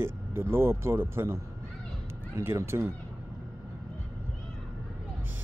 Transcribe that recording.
The lower plenum and get them tuned.